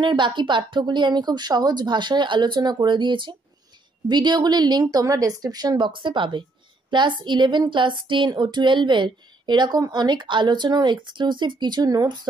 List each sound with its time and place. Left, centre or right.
0.0 s speech: right
5.0 s a woman's voice: right
6.9 s speech: right